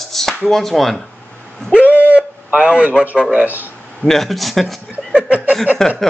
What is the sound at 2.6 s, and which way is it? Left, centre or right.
Speech, right.